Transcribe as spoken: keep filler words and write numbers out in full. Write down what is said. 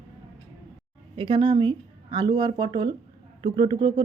এখানে আমি আলু আর পটল টুকরো টুকরো করে।